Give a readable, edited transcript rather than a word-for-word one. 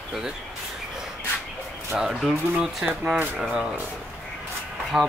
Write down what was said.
আপনাদের। ডোরগুলো হচ্ছে আপনার হাফ।